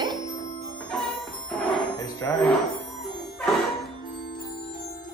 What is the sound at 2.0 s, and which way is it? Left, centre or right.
Music, centre.